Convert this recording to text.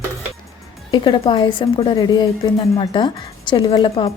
ఇక్కడ పాయసం కూడా రెడీ అయిపోయిందనమాట. చెల్లి వాళ్ళ పాప.